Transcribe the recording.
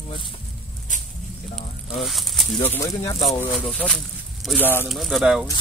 Cái đó. Chỉ được mấy cái nhát đầu đầu xuất. Bây giờ nó đều đều.